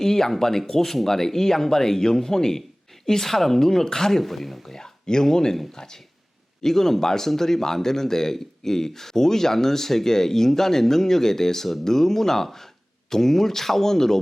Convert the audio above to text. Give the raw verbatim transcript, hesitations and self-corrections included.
이 양반이 그 순간에 이 양반의 영혼이 이 사람 눈을 가려버리는 거야. 영혼의 눈까지. 이거는 말씀드리면 안 되는데 이 보이지 않는 세계 인간의 능력에 대해서 너무나 동물 차원으로.